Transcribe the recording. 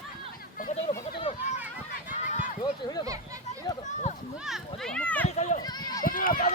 바깥쪽으로, 바깥쪽으로. 그렇지, 흘려서, 흘려서. 그렇지. 빨리 살려. 호준아, 빠져.